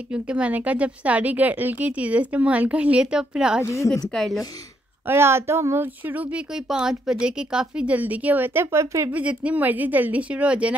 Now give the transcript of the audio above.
क्योंकि मैंने कहा जब सारी घर की चीज़ें इस्तेमाल कर लिए तो फिर आज भी कुछ कर लो। और आज तो हम शुरू भी कोई 5 बजे के काफ़ी जल्दी के हुए थे, पर फिर भी जितनी मर्ज़ी जल्दी शुरू हो जाए ना।